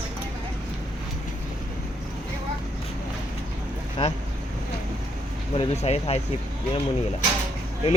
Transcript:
ฮะ บ่ได้ไปไส ถ่ายคลิปอยู่นำหมู่นี่แหละ เร